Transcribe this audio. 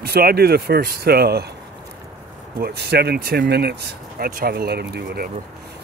So I do the first, 7-10 minutes. I try to let them do whatever.